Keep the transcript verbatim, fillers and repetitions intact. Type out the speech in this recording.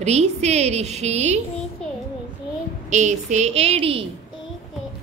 री से ऋषि, ए से एड़ी।